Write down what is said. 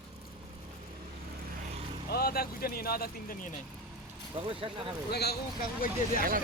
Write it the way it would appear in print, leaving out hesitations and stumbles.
ও দেখ, দুইটা নিয়ে না, দেখ তিনটা নিয়ে নেয়। চকলেট শেষ না খাবে। কাকু কাকু কইতেছে।